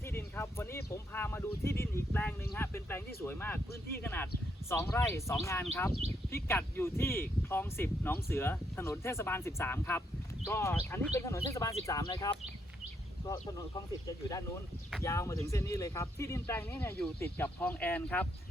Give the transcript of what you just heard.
ที่ดินครับวันนี้ผมพามาดูที่ดินอีกแปลงหนึ่งฮะเป็นแปลงที่สวยมากพื้นที่ขนาด 2 ไร่ 2 งานครับพิกัดอยู่ที่คลอง 10หนองเสือถนนเทศบาล 13 ครับก็อันนี้เป็นถนนเทศบาล 13 นะครับ ก็ถนนคลอง10จะอยู่ด้านนู้น ยาวมาถึงเส้นนี้เลยครับ ที่ดินแปลงนี้เนี่ยอยู่ติดกับคลองแอนครับ